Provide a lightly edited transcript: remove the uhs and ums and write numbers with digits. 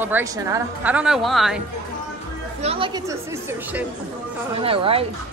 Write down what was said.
Celebration. I don't know why. It's not like it's a sister ship. I know, right?